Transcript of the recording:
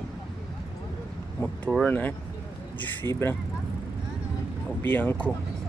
Motor, né? De fibra. O Bianco.